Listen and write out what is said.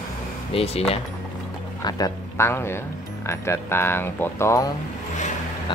Ini isinya ada tang ya, ada tang potong.